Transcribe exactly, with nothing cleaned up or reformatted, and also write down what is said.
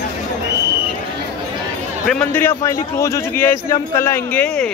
प्रेम मंदिर यहाँ finally close हो चुकी है, इसलिए हम कल आएंगे।